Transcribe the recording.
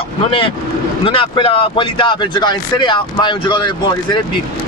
Non ha quella qualità per giocare in Serie A, ma è un giocatore buono di Serie B.